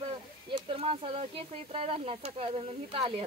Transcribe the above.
एक तर माणसाला केस इतराय झाले नाही सकाळ, इथं आले.